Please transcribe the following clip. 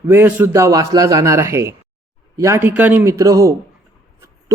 वेळसुद्धा वाचला जाणार आहे. या ठिकाणी मित्र हो.